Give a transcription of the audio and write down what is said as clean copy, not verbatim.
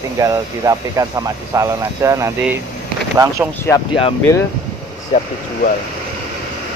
Tinggal dirapikan sama di salon aja, nanti langsung siap diambil, siap dijual.